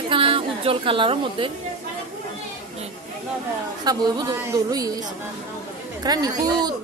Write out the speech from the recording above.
Ekkana ujjol color-or moddhe. Sabo ibo dol oye. Ekkere nikhut.